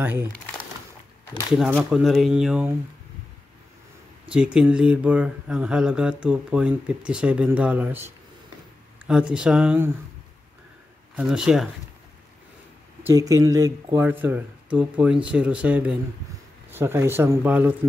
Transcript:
Sinama ko na rin yung chicken liver, ang halaga $2.57. At isang ano siya, chicken leg quarter, 2.07, saka isang balot.